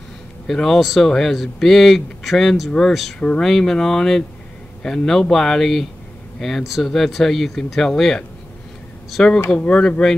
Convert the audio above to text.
It also has big transverse foramen on it and no body, and so that's how you can tell it. Cervical vertebrae.